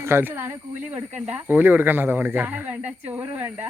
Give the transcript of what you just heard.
കൂലി കൊടുക്കണ്ട. കൂലി കൊടുക്കണ്ട പണിക്കാർ. ചായ വേണ്ട, ചോറ് വേണ്ട.